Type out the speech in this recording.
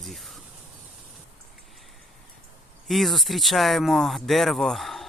І зустрічаємо дерево.